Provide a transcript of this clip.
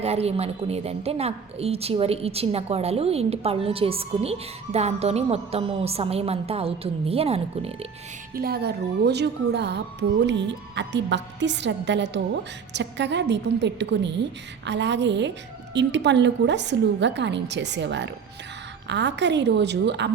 గారు ఏమనుకునేదంటే, నాకు ఈ చిన్న కోడలు ఇంటి పనులు చేసుకుని దాంతోనే మొత్తము సమయం అంతా అవుతుంది అని అనుకునేది. ఇలాగ రోజు కూడా పోలి అతి భక్తి శ్రద్ధలతో చక్కగా దీపం పెట్టుకుని అలాగే ఇంటి పనులు కూడా సులువుగా కానించేసేవారు. ఆఖరి రోజు.